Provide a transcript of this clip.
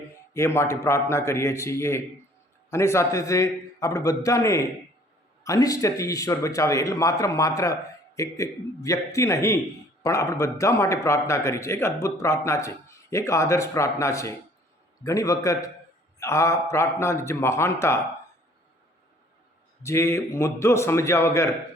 એ માટે પ્રાર્થના કરીએ છીએ. અને સાથે સાથે આપણે બધાને અનિષ્ટથી ઈશ્વર બચાવે, એટલે માત્ર માત્ર એક વ્યક્તિ નહીં, પણ આપણે બધા માટે પ્રાર્થના કરી છે. એક અદ્ભુત પ્રાર્થના છે, એક આદર્શ પ્રાર્થના છે. ઘણી વખત આ પ્રાર્થનાની જે મહાનતા, જે મુદ્દો સમજ્યા વગર.